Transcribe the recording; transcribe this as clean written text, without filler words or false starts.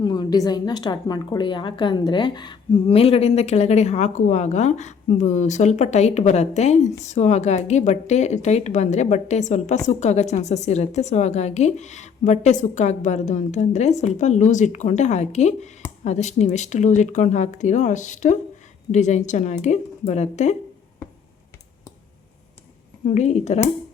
ಡಿಸೈನ್ನ start ಮಾಡ್ಕೊಳ್ಳಿ. ಯಾಕಂದರೆ ಮೇಲ್ಗಡೆಯಿಂದ ಕೆಳಗಡೆ ಹಾಕುವಾಗ ಸ್ವಲ್ಪ ಟೈಟ್ ಬರುತ್ತೆ. ಸೊ ಹಾಗಾಗಿ ಬಟ್ಟೆ ಟೈಟ್ ಬಂದರೆ ಬಟ್ಟೆ ಸ್ವಲ್ಪ ಸುಕ್ಕಾಗೋ ಚಾನ್ಸಸ್ ಇರುತ್ತೆ. ಸೊ ಹಾಗಾಗಿ ಬಟ್ಟೆ ಸುಕ್ಕಾಗಬಾರ್ದು ಅಂತಂದರೆ ಸ್ವಲ್ಪ ಲೂಸ್ ಇಟ್ಕೊಂಡೆ ಹಾಕಿ. ಆದಷ್ಟು ನೀವು ಎಷ್ಟು ಲೂಸ್ ಇಟ್ಕೊಂಡು ಹಾಕ್ತೀರೋ ಅಷ್ಟು ಡಿಸೈನ್ ಚೆನ್ನಾಗಿ ಬರುತ್ತೆ. ನೋಡಿ, ಈ ಥರ.